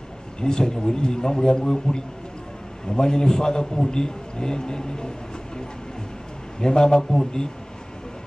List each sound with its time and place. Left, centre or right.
0.4 s a man's voice: left
6.6 s a man's voice: left